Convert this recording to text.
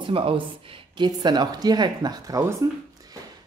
Aus geht es dann auch direkt nach draußen.